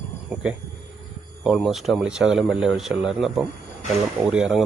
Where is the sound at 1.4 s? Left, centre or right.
Centre.